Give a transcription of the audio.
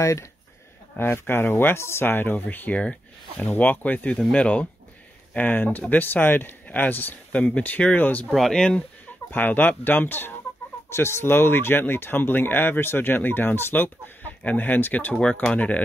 I've got a west side over here and a walkway through the middle. And this side, as the material is brought in, piled up, dumped, just slowly, gently tumbling ever so gently down slope, and the hens get to work on it.